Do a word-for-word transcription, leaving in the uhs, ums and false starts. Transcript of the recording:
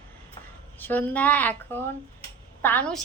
সন্ধ্যা এখন তানু।